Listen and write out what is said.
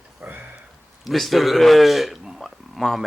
Mr. Thank you very much. Mohammed.